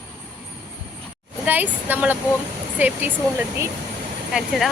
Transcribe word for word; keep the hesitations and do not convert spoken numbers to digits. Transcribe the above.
Guys, നമ്മളപ്പോൾ safety സോണിലെത്തി. കാണിച്ചു.